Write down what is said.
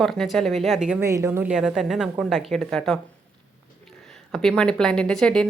കുറഞ്ഞ ചിലവിൽ അധികം വെയിലൊന്നും ഇല്ലാതെ തന്നെ നമുക്ക് ഉണ്ടാക്കിയെടുക്കാം കേട്ടോ. അപ്പോൾ ഈ മണി പ്ലാന്റിന്റെ ചെടി.